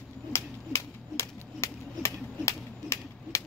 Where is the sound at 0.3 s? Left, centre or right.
Left.